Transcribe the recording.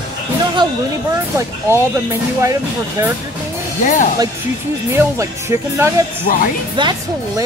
You know how Looney Birds, like all the menu items were character themed? Yeah. Like Choo Choo's meal was like chicken nuggets? Right? That's hilarious.